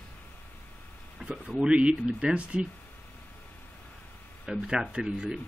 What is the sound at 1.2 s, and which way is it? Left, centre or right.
Speech, centre.